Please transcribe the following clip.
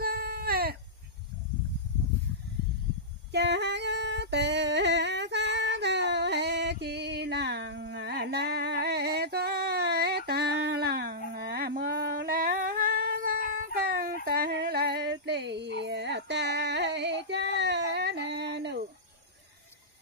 Cha tê sa da he chi lăng la tôi ta lăng mô la khang ta la lì ta cha na nu.